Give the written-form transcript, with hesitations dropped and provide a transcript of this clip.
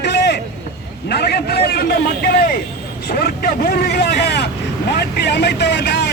நரகத்திலே இருந்த மக்களை சொர்க்க பூமிகளாக மாற்றி அமைத்தவர்.